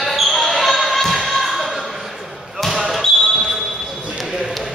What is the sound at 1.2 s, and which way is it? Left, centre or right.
Slam, centre.